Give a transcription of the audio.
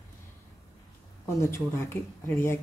ഒന്ന് ചൂടാക്കി റെഡിയാക്കി.